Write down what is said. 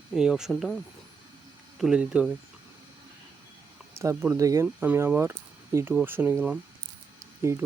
এই অপশনটা তুলে দিতে হবে। তারপর দেখেন আমি আবার ইউটিউব অপশনে গেলাম। ইউটিউব।